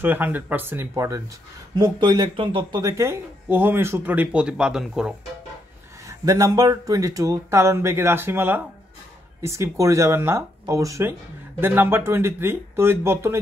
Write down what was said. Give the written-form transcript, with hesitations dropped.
100% important. মুক্ত electron তত্ত্ব থেকে ওহমের সূত্রটি প্রতিপাদন করো। দেন নাম্বার 22, তারণ বেগের রাশিমালা, স্কিপ করে যাবেন না অবশ্যই। দেন নাম্বার 23, তড়িৎ বর্তনী।